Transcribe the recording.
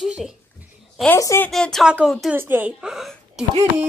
Tuesday. Is it the Taco Tuesday?